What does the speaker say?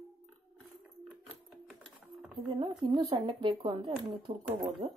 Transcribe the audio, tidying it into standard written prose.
ಇದನ್ನು ಇನ್ನೂ ಸಣ್ಣಕ್ಕೆ ಬೇಕು ಅಂದರೆ ಅದನ್ನು ತುರ್ಕೋಬೋದು.